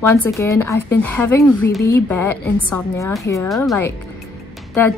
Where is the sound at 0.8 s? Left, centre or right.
Left.